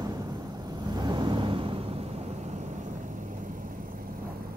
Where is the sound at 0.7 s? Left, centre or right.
Right.